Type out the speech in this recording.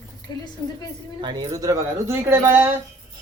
आणि रुद्र बघा, रुद्र इकडे बाळा.